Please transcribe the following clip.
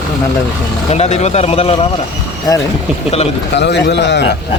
நல்ல விஷயம். 2026 முதல்வர் ஆவாரா? யார்? தளபதி. தளபதி முதல்வர்.